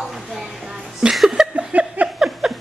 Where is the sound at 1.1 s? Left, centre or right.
Centre.